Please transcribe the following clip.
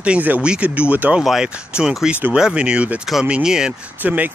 Things that we could do with our life to increase the revenue that's coming in to make